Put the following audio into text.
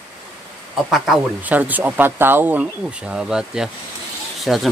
4 tahun. 104 tahun. Sahabat ya. 100.